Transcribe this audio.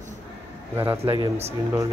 घरातल्या games, indoor.